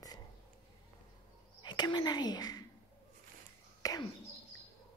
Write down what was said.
Come en arrière. Come.